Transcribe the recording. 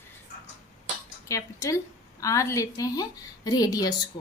Capital R लेते हैं radius को।